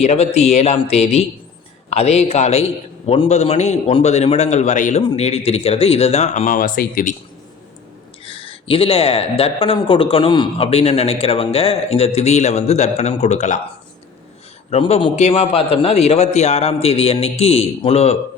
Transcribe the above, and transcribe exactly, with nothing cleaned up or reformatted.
இருபத்தி ஏழாம் தேதி அதே காலை ஒன்பது மணி ஒன்பது நிமிடங்கள் வரையிலும் நீடித்திருக்கிறது. இதுதான் அமாவாசை திதி. இதில் தர்ப்பணம் கொடுக்கணும் அப்படின்னு நினைக்கிறவங்க இந்த திதியில் வந்து தர்ப்பணம் கொடுக்கலாம். ரொம்ப முக்கியமாக பார்த்தோம்னா அது இருபத்தி ஆறாம் தேதி அன்னைக்கு முழு.